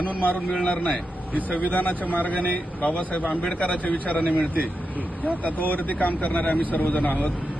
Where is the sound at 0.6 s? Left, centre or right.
Left.